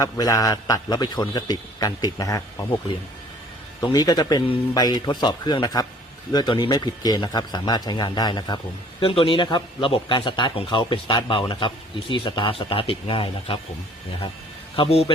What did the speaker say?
เวลาตัดแล้วไปชนก็ติดกันติดนะฮะพร้อมหกเหลี่ยม ตรงนี้ก็จะเป็นใบทดสอบเครื่องนะครับเลื่อยตัวนี้ไม่ผิดเกณฑ์นะครับ สามารถใช้งานได้นะครับผมเครื่องตัวนี้นะครับระบบการสตาร์ทของเขาเป็นสตาร์ทเบานะครับ Easy Start สตาร์ทติดง่ายนะครับผมเนี่ยครับคาบูเป็น